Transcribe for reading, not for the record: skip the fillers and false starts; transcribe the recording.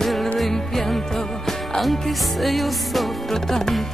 Il rimpianto, anche se io soffro tanto.